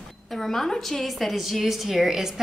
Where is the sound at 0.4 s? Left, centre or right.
Centre.